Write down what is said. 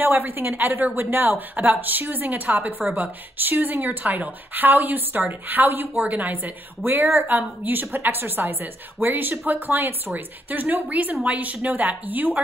Know everything an editor would know about choosing a topic for a book, choosing your title, how you start it, how you organize it, where you should put exercises, where you should put client stories. There's no reason why you should know that. You are